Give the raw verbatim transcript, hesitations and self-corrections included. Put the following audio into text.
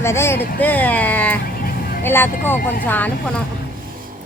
விதை எடுத்து எல்லாத்துக்கும் கொஞ்சம் அனுப்பணும்.